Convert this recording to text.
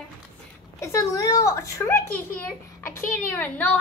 It's a little tricky here. I can't even know.